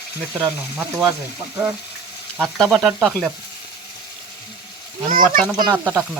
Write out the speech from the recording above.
मित्रांनो, महत्वाचं आहे. आत्ता बटाटा टाकल्यात आणि वाटाणा पण आत्ता टाकणार.